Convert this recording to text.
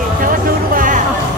저쪽으로 가.